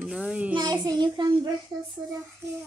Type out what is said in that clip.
Nice, and you can brush your hair.